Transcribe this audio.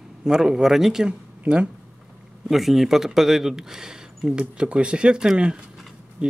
Вороники, да? Очень они подойдут быть такой с эффектами.